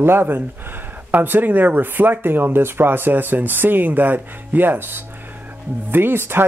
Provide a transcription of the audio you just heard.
11, I'm sitting there reflecting on this process and seeing that, yes, these types